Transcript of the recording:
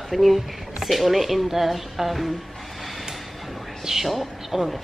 When you sit on it in the shop, oh my god,